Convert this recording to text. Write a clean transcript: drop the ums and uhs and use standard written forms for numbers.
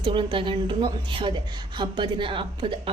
ತಗೊಂಡ್ರು ಯಾವುದೇ ಹಬ್ಬ ದಿನ ಹಬ್ಬದ.